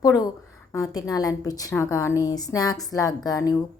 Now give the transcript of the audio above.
ఎప్పుడు తినాలనిపించినా కానీ స్నాక్స్ లాగా కానీ.